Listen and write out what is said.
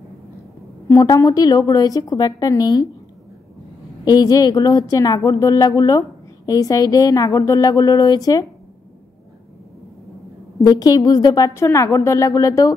মোটামুটি লোক রয়েছে, খুব একটা নেই। এই যে এগুলো হচ্ছে নাগরদোল্লাগুলো, এই সাইডে নাগরদোল্লাগুলো রয়েছে, দেখেই বুঝতে পারছো নাগরদোল্লাগুলোতেও।